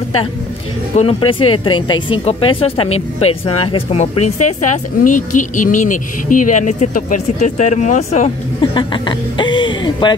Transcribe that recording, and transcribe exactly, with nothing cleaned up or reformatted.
Con un precio de treinta y cinco pesos. También personajes como princesas, Mickey y Minnie. Y vean, este topercito está hermoso. Por